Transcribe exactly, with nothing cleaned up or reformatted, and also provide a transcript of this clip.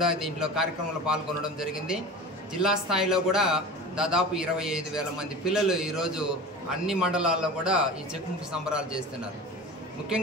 దీంట్లో కార్యక్రమంలో పాల్గొనడం జరిగింది. జిల్లా స్థాయిలో కూడా దాదాపు ఇరవై ఐదు వేల మంది పిల్లలు ఈరోజు అన్ని మండలాల్లో కూడా ఈ చెకుముకి సంబరాలు చేస్తున్నారు. ముఖ్యంగా.